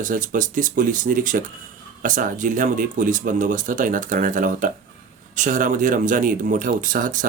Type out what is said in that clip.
तसंच 35 पोलीस निरीक्षक असा जिल्ह्यामध्ये पोलीस बंदोबस्त तैनात करण्यात आला होता. शहरामध्ये रमजान ईद मोठ्या उत्साहात.